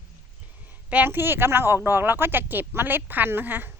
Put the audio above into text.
แปลงที่กำลังออกดอกเราก็จะเก็บเมล็ดพันธุ์นะคะ